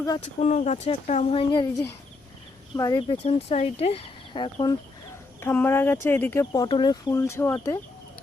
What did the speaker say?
গাছ কোনো গাছে একটা আম হয়নি। আর এই যে বাড়ির পেছন সাইডে এখন ঠাম্মারা গেছে এদিকে পটলের ফুল ছোঁয়াতে।